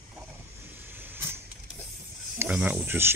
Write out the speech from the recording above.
And that will just